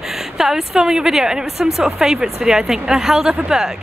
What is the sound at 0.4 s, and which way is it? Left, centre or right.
Speech, centre.